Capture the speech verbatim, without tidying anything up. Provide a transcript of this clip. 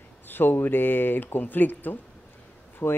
Sobre el conflicto. Fue.